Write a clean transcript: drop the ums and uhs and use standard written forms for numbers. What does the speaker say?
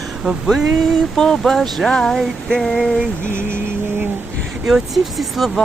Ви побажайте їм. І оці всі слова.